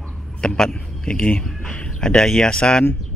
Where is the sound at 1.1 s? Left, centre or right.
Left.